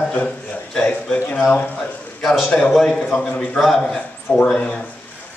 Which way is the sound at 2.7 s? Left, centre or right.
Centre.